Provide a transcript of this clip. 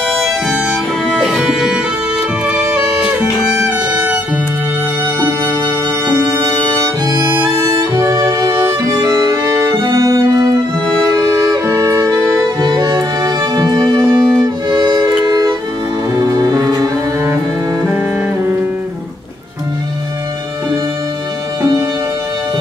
(no speech)